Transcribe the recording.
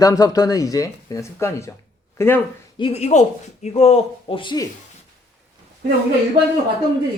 다음서부터는 이제 그냥 습관이죠. 그냥 이거 없이 그냥 우리가 일반적으로 봤던 문제는.